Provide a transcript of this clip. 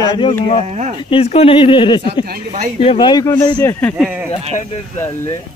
इसको नहीं दे रहे, ये भाई को नहीं दे रहे।